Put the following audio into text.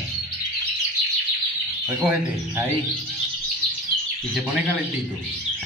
Recógete, ahí. Y se pone calentito.